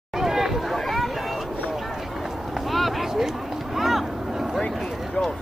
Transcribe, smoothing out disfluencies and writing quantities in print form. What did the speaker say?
Frankie and Joe.